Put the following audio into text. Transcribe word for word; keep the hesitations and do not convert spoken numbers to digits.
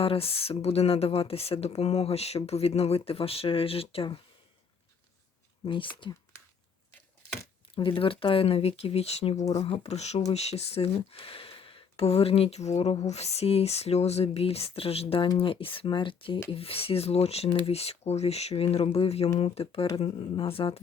Зараз буде надаватися допомога, щоб відновити ваше життя в місті. Відвертаю на віки вічні ворога, прошу вищі сили. Поверніть ворогу всі сльози, біль, страждання і смерті, і всі злочини військові, що він робив, йому тепер назад.